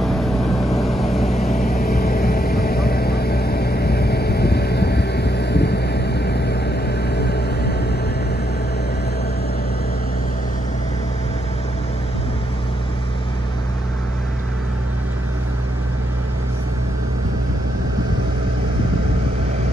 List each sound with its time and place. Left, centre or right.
0.7 s vehicle: centre
1.6 s vehicle: left